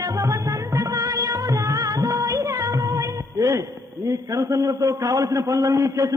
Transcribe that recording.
వసంతకాలం రాదోయ్ రావోయ్. ఏ నీ కరసనలతో కావలసిన పనులన్నీ చేసి.